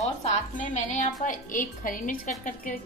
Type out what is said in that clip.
और साथ में मैंने यहाँ पर एक हरी मिर्च कट करके।